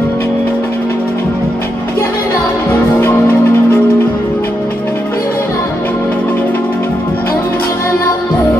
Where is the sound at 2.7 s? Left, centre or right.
Left.